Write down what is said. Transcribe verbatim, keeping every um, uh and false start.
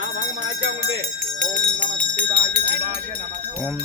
வாங்கம்மா, ஆச்சா உங்களுக்கு. ஓம் நம சிவாய சிவாய நம. ஓம்.